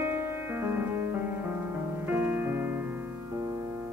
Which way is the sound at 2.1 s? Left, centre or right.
Right.